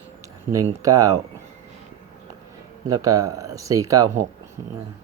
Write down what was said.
19 แล้วก็496